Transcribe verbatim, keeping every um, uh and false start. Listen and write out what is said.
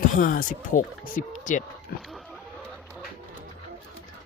ห้าสิบหกสิบเจ็ด